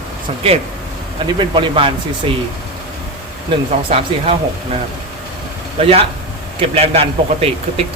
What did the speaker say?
สังเกตอันนี้เป็นปริมาณ cc 1 2 3 4 5 6 นะครับ ระยะเก็บแรงดันปกติคือติ๊ก